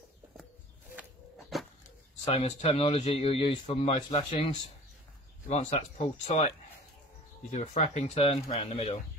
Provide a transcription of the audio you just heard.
Same as terminology you'll use for most lashings. Once that's pulled tight, you do a frapping turn round the middle.